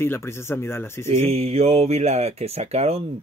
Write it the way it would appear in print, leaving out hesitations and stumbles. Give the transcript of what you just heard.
Sí, la princesa Amidala, sí. Y yo vi la que sacaron.